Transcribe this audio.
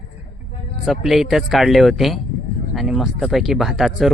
चपले इथंच काढले होते आणि मस्तपैकी भाताचं.